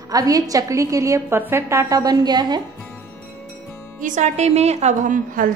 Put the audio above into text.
अब ये चकली के लिए परफेक्ट आटा बन गया है। इस आटे में अब हम हल्दी।